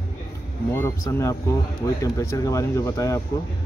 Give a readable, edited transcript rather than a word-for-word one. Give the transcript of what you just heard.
मोर option में आपको वही टेम्परेचर के बारे में जो बताया आपको।